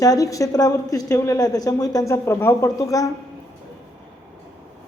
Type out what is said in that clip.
वैचारिक क्षेत्रावरतीच ठेवलेला आहे, त्याच्यामुळे त्यांचा प्रभाव पडतो का?